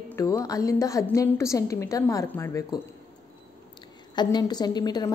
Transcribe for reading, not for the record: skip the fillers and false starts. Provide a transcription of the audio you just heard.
ಇಟ್ಟು ಅಲ್ಲಿಂದ 18 centimetre mark ಮಾಡಬೇಕು. 18 ಸೆಂಟಿಮೀಟರ್.